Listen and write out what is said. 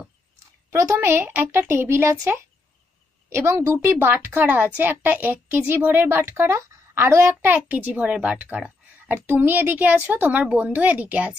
প্রথমে একটা টেবিল আছে এবং দুটি বাটখারা আছে, একটা 1 কেজি ভরের বাটখারা, আরও একটা 1 কেজি ভরের বাটখারা। আর তুমি এদিকে আছো, তোমার বন্ধু এদিকে আছে।